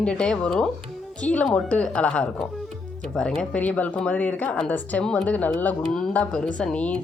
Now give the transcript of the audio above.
நீண்டுட்டே வரும். கீழே மொட்டு அழகாக இருக்கும். இப்போ பாருங்கள், பெரிய பல்பு மாதிரி இருக்கா. அந்த ஸ்டெம் வந்து நல்லா குண்டாக பெருசாக.